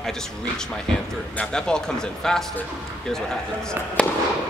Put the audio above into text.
I just reach my hand through. Now, if that ball comes in faster, here's what happens.